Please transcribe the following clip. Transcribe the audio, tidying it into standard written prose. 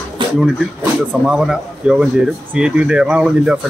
യൂണിറ്റിൽ ഇതിന്റെ സമാപന യോഗം ചേരും. CITUവിന്റെ എറണാകുളം ജില്ലാ.